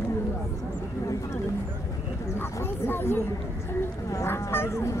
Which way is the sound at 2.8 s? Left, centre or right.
Left.